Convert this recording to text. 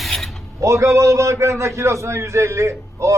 O kabalı balıkların da kilosuna 150. O